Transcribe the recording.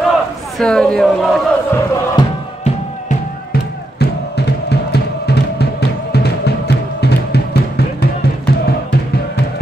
Söylüyorlar.